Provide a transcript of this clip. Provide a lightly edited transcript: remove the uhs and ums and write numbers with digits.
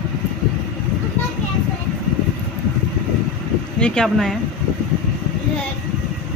ये क्या बनाया है?